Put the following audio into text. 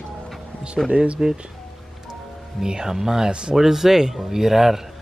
Yes, it is, bitch. Mi jamás. What does it say? Olvidar.